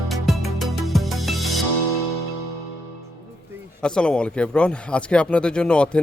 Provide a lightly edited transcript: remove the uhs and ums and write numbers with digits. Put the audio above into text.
আসসালামু আলাইকুম এভরিওয়ান, আজকে আপনাদের জন্য।